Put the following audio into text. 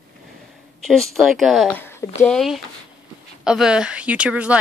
Just like a day of a YouTuber's life.